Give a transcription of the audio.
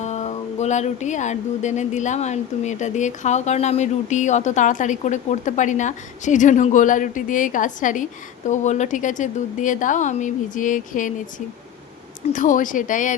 গোলা রুটি আর দুধ এনে দিলাম, আর তুমি এটা দিয়ে খাও, কারণ আমি রুটি অত তাড়াতাড়ি করে করতে পারি না, সেই জন্য গোলা রুটি দিয়েই কাজ সারি। তো ও বললো ঠিক আছে দুধ দিয়ে দাও, আমি ভিজিয়ে খেয়ে নিচ্ছি। তো সেটাই আর।